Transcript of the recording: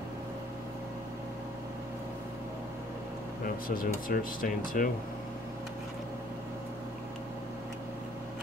Now it says insert stain 2.